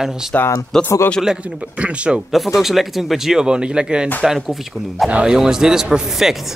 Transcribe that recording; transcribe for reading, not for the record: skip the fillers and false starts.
Gaan staan. Dat vond ik ook zo lekker toen ik bij Gio woonde. Dat je lekker in de tuin een koffietje kon doen. Nou jongens, dit is perfect.